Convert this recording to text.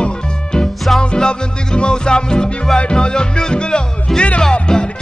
Sounds lovely and dig the most happens to be right now. Your musical. Get it up, daddy.